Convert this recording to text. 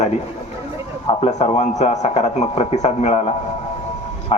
झाली. आपल्या सर्वांचा सकारात्मक प्रतिसाद मिळाला.